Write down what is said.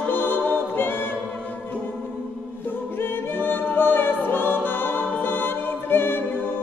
Pomóc wiem, że ja twoje słowa za nic wiem.